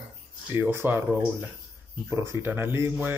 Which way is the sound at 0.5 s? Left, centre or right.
Right.